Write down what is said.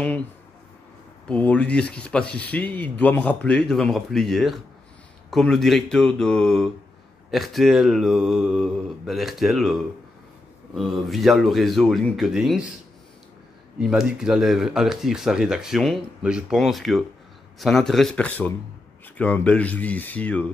Pour lui dire ce qui se passe ici, il doit me rappeler, il devait me rappeler hier, comme le directeur de RTL, RTL, via le réseau LinkedIn, il m'a dit qu'il allait avertir sa rédaction, mais je pense que ça n'intéresse personne, parce qu'un Belge vit ici.